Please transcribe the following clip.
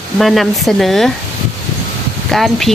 มานำเสนอ การผิง